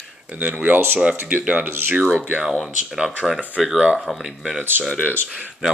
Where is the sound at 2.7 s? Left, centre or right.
Centre.